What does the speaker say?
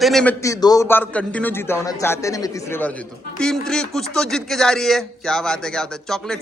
नहीं, मैं दो बार कंटिन्यू जीता हूँ ना, चाहते नहीं मैं तीसरी बार जीतूं। टीम 3 कुछ तो जीत के जा रही है। क्या बात है, क्या बात है। चॉकलेट।